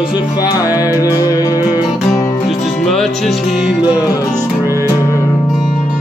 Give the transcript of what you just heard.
A fighter just as much as he loves prayer.